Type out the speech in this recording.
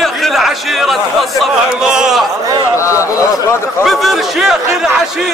العشيرة توصف المصباح، مثل شيخ العشيرة.